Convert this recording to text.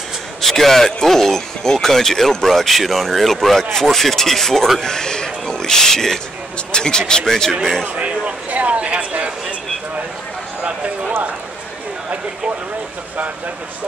It's got, oh, all kinds of Edelbrock shit on her. Edelbrock 454. Holy shit. This thing's expensive, man. But I'll tell you what, I get caught in the rain sometimes. I get